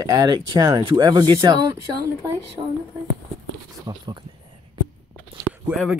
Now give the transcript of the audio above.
Attic challenge. Whoever gets out. Show him the place. Show him the place. It's my fucking attic. Whoever.